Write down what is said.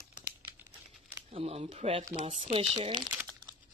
I'm going to prep my swisher.